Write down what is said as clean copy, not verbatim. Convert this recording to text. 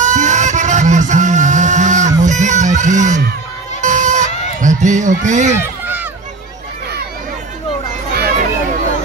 Siap berat bersama. Musik ready. Ready, oke.